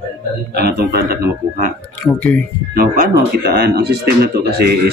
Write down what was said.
Ang atong product na makuha. Okay. Now, paano ang kitaan? Ang system na to kasi.